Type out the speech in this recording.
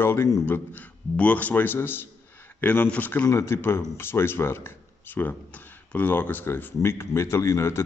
Welding wat boogsweis is en dan verskillende tipe sweiswerk. So, wat ons daar geskryf, MIG, metal inerted.